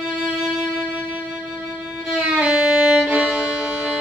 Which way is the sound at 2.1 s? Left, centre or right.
Centre.